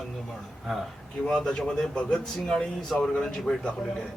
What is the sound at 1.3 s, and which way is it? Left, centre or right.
Speech, centre.